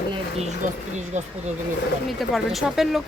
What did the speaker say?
আপনার 20 গজ 30 গজ পর্যন্ত নিতে পারবেন। নিতে পারবেন। শপের।